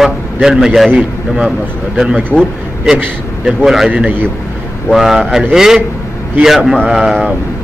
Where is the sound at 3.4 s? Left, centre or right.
Centre.